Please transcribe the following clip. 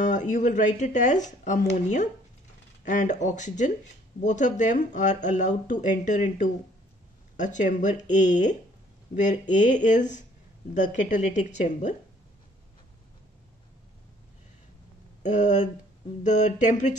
You will write it as ammonia and oxygen. Both of them are allowed to enter into a chamber A, where A is the catalytic chamber. The temperature